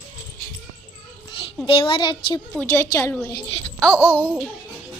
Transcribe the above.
देवाराची पूजा चालू आहे. ओ ओ.